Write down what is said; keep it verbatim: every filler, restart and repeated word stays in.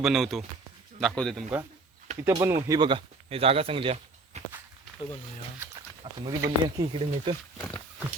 बनवतो, दाखवतो तुमका. इथं बनवू. ही बघा, हे जागा चांगली आहे. आता मध्ये बनवूया की इकडे नाही तर.